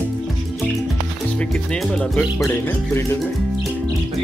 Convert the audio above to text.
इसमें कितने हैं भला बड़े में, ब्रीडर में?